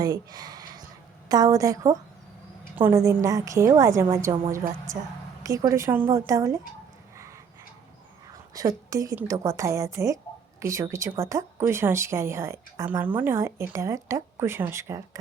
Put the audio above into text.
তাও দেখো, কোনোদিন না খেয়েও আজ আমার যমজ বাচ্চা। কী করে সম্ভব তাহলে? সত্যি কিন্তু কথায় আছে, কিছু কিছু কথা কুসংস্কারই হয়। আমার মনে হয় এটাও একটা কুসংস্কার।